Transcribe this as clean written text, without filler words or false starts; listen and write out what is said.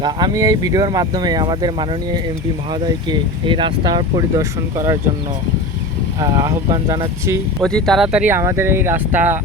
আমি এই ভিডিওর মাধ্যমে আমাদের মাননীয় এমপি মহোদয়কে এই রাস্তা পরিদর্শন করার জন্য আহ্বান জানাচ্ছি। অতি তাড়াতাড়ি আমাদের এই রাস্তা।